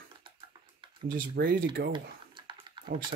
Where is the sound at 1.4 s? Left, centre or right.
Right.